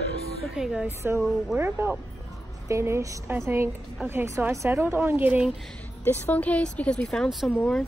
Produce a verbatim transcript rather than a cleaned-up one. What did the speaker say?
Okay guys, so we're about finished, I think. Okay, so I settled on getting this phone case because we found some more.